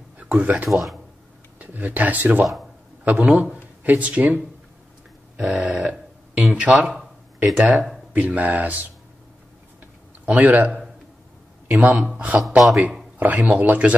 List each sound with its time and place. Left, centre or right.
0.2 s speech: right
0.7 s a man's voice: centre
1.6 s speech: right
5.4 s speech: centre
10.2 s speech: right
11.6 s a sound: right
12.1 s speech: right
12.4 s a man's voice: centre
13.2 s speech: right